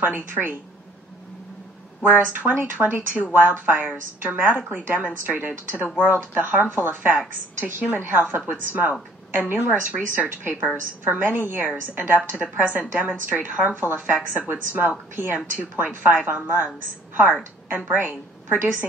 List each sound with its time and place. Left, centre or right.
0.0 s a woman's voice: right
2.0 s a woman's voice: right